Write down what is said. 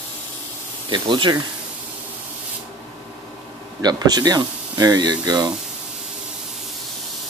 Okay, pull the trigger. You gotta push it down. There you go.